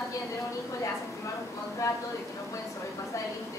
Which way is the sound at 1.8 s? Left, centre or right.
Left.